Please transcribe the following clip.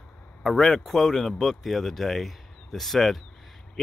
I read a quote in a book the other day that said,